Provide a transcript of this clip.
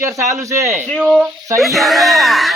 ચાલુ છે. શું? સૈયારા.